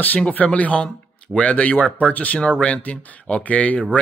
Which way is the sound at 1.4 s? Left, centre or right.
Left.